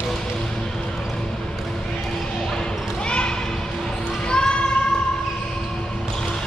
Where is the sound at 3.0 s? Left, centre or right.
Left.